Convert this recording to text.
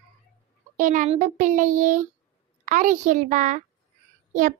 என் அன்பு பிள்ளையே, அருகில் வா.